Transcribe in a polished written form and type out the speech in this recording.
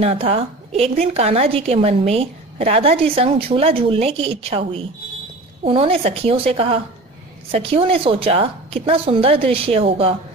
था। एक दिन कान्हा जी के मन में राधा जी संग झूला झूलने की इच्छा हुई। उन्होंने सखियों से कहा। सखियों ने सोचा कितना सुंदर दृश्य होगा।